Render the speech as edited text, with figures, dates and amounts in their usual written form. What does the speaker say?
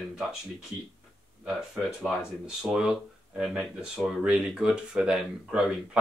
And actually keep fertilising the soil and make the soil really good for then growing